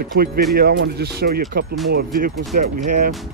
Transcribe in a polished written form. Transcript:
A quick video. I want to just show you a couple more vehicles that we have.